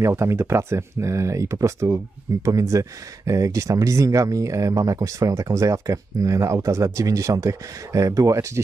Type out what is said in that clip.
Autami do pracy i po prostu pomiędzy gdzieś tam leasingami mam jakąś swoją taką zajawkę na auta z lat 90. Było E30.